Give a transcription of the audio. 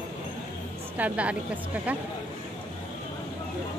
ᱥᱴᱟᱨ ᱫᱟᱜ ᱟᱹᱰᱤ ᱠᱚᱥᱴᱚ ᱴᱟᱠᱟ᱾